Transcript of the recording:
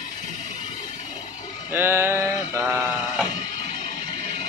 Ba.